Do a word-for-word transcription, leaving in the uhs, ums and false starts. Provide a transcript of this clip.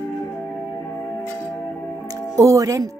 오랜.